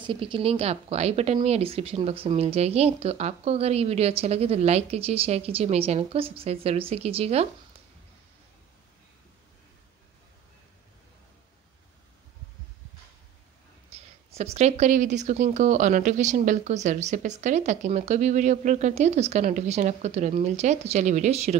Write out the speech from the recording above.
Recipe की link आपको आई button में या डिस्क्रिप्शन बॉक्स में मिल जाएगी। तो आपको अगर ये वीडियो अच्छा लगे तो लाइक कीजिए, शेयर कीजिए, मेरे चैनल को सब्सक्राइब ज़रूर से कीजिएगा। सब्सक्राइब करिए विदिस कुकिंग को और नोटिफिकेशन बेल को ज़रूर से प्रेस करें ताकि मैं कोई भी वीडियो अपलोड करती हूँ तो उसका नोटिफिकेशन आपको तुरंत मिल जाए। तो चलिए वीडियो शुरू।